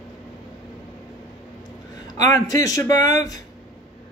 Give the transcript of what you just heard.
On Tisha B'Av.